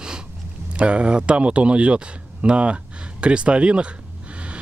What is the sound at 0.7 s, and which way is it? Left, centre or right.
A man's voice, right.